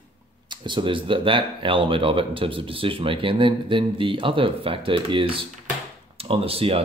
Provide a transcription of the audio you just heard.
So there's that element of it in terms of decision making. And then the other factor is on the CR.